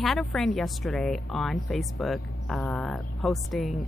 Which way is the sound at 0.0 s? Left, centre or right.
Centre.